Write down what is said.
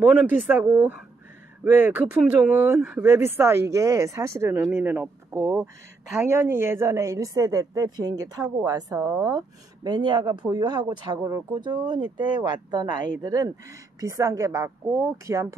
뭐는 비싸고 왜 그 품종은 왜 비싸, 이게 사실은 의미는 없고, 당연히 예전에 1세대 때 비행기 타고 와서 매니아가 보유하고 자구를 꾸준히 떼왔던 아이들은 비싼 게 맞고 귀한.